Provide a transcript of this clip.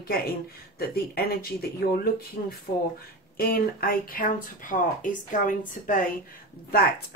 Getting that the energy that you're looking for in a counterpart is going to be that.